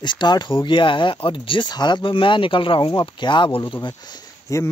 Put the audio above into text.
Start हो गया है। और जिस हालत में मैं निकल रहा हूँ, अब क्या बोलूँ तुम्हें, ये।